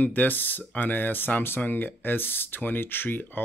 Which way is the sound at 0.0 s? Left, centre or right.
Left.